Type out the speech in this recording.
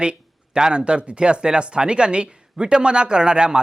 त्यानंतर तिथे असलेल्या स्थानिकांनी विटंबना करणाऱ्या.